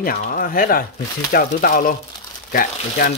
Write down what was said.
Nhỏ hết rồi, mình sẽ cho túi to luôn. Kệ, để cho anh.